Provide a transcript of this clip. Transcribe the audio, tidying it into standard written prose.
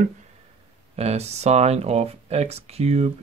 Sine of x cube.